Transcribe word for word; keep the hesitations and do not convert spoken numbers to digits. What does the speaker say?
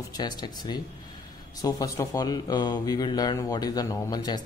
Chest X-ray. So first of all, uh, we will learn what is the normal chest.